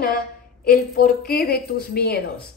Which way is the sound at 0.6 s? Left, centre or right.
Left.